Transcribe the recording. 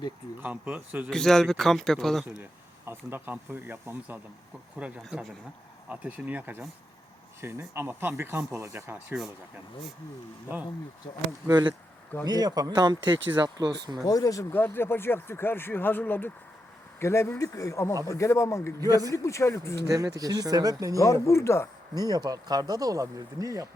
Bekliyor. Kampı söz vermiştik Güzel bir kamp yapalım. Doğru söylüyor. Aslında kampı yapmamız lazım. Kuracağım çadırını. Ateşini yakacağım. Şeyini ama tam bir kamp olacak ha, şey olacak yani. Yapamıyorsa Böyle Niye yapamıyoruz? tam teçhizatlı olsun böyle. Poyraz'ım gardı yapacaktık, her şeyi hazırladık. Gelebildik ama gelip ama gidebildik mi Çaylık düzüne? Şimdi Gidemedik Eşref abi. sebep ne? Niye Gar yapamıyor? burada. Niye yapar? Karda da olabilirdi. Niye yapmıyor?